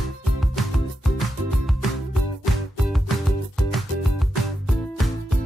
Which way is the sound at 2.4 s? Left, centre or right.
Centre.